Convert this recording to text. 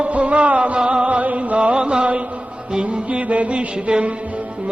Nanay nanay, inci de diştim.